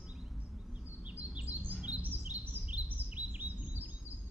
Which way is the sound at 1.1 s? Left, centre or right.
Right.